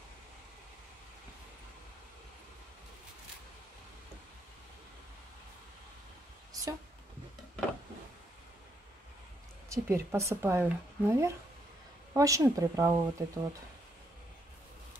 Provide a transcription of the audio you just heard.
Все. Теперь посыпаю наверх овощную приправу вот эту вот.